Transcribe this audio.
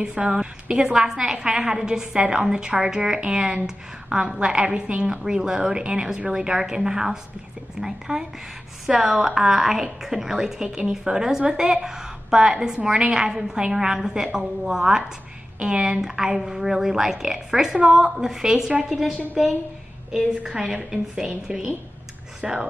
Phone, because last night I kind of had to just set it on the charger and let everything reload, and it was really dark in the house because it was nighttime, so I couldn't really take any photos with it. But this morning I've been playing around with it a lot and I really like it. First of all, the face recognition thing is kind of insane to me. So